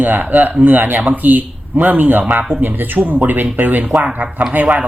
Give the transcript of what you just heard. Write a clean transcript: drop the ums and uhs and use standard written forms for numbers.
เหงื่อเนี่ยบางทีเมื่อมีเหงื่อออกมาปุ๊บเนี่ยมันจะชุ่มบริเวณกว้างครับทำให้ว่าเรา